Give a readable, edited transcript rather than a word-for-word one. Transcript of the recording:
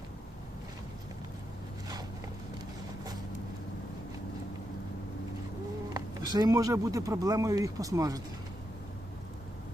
Ще й може бути проблемою їх посмажити.